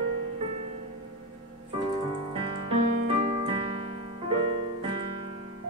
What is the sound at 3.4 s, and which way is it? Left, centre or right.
Keyboard, centre.